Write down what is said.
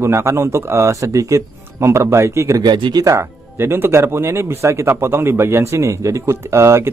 Gunakan untuk sedikit memperbaiki gergaji kita. Jadi untuk garpunya ini bisa kita potong di bagian sini. Jadi kita